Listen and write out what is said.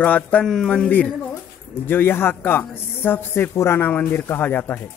पुरातन मंदिर जो यहाँ का सबसे पुराना मंदिर कहा जाता है।